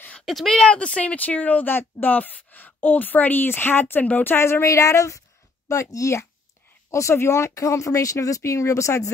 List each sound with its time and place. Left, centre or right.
0.2 s a sound: centre
0.5 s speech: left
4.4 s speech: left
6.9 s speech: left